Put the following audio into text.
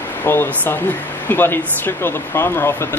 All of a sudden, bloody stripped all the primer off at the